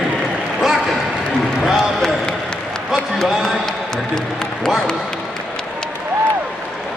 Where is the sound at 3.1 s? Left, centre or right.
Centre.